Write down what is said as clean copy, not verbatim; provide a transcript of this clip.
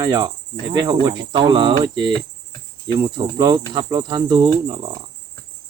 Yom, es peb ho ua tsis tau lawm ces yuav mus txhaum plaub thab plaub thab ntug no los.